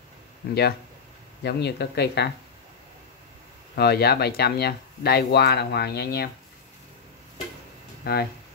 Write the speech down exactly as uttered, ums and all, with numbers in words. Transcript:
Được chưa? Giống như các cây khác. Rồi giá bảy trăm nha, Daiwa đàng hoàng nha anh em. Rồi.